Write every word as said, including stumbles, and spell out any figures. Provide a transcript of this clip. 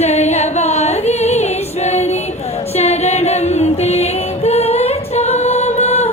जय वागीश्वरि शरणं ते।